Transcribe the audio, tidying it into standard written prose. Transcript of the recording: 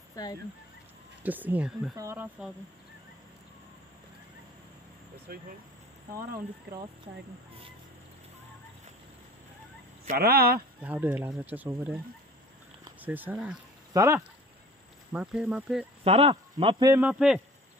Zeigen. Just here. Und Sarah sagen. Was soll ich holen? Sarah und das Gras zeigen. Sarah! Louder, louder, just over there. Say Sarah. Sarah! มาเพ่มาเพ่ Sarah! Mape, mape!